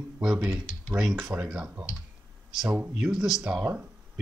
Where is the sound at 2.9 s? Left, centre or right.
Centre.